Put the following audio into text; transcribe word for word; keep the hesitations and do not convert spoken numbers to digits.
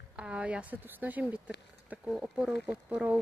A já se tu snažím být tak, takovou oporou, podporou.